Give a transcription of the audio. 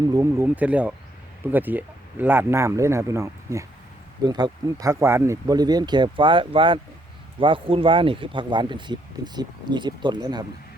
หลุมหลุมเสร็จแล้วเพิ่นก็สิราดน้ำเลยนะครับพี่น้องเนี่ย เบิ่งผักหวานนี่บริเวณแค่ วาคูณวานี่คือผักหวานเป็น10เป็น10 20ต้นเลยนะครับ